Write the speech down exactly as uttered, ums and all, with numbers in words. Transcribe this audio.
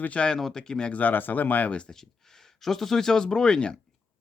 Звичайно, такими, як зараз, але має вистачити. Що стосується озброєння,